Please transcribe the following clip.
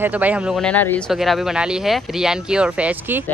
है तो भाई हम लोगों ने ना रील्स वगैरह भी बना ली है रियान की और फैज की।